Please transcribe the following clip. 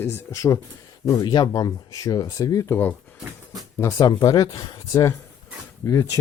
Що, ну, я б вам що совітував насамперед, це.